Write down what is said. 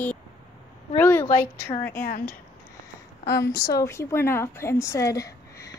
Really liked her, and so he went up and said,